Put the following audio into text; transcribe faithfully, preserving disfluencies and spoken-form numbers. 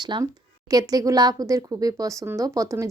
আসলাম। কেতলিগুলো আপুদের খুবই পছন্দ। প্রথমে।